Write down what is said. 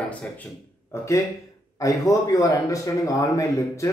Transaction. Okay, I hope you are understanding all my lectures.